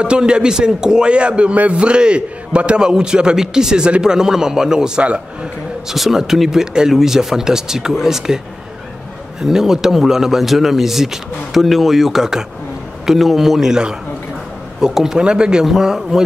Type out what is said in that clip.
Tondi abi, c'est incroyable mais vrai. Bata bawuti wapi? Abi kisi ezali mpona nomona mambo ando kosala. Soso natuni mpe Elouise ya Fantastico: est ce que ndenge otambolaka na banzela na musique, to ndenge oyokaka, to ndenge omonelaka, okomprena mpe ke mwa?